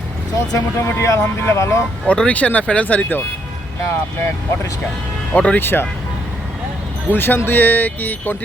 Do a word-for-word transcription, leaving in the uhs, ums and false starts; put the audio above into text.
চলছে মোটামুটি আলহামদুলিল্লাহ ভালো। অটোরিকশা না প্যাডেল চালিত? না, আপনার autorickshaw. Autorickshaw. Gulshan দুয়ে কি কন্টিনিউ?